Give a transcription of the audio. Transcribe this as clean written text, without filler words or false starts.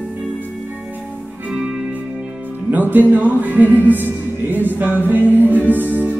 No te enojes esta vez.